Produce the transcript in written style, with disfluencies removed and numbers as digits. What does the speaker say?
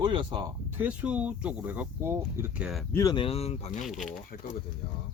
올려서 퇴수 쪽으로 해갖고 이렇게 밀어내는 방향으로 할 거거든요.